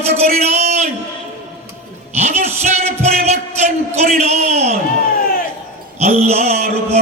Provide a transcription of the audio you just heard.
করি নাই, আদর্শের পরিবর্তন করি নাই, আল্লাহর উপর।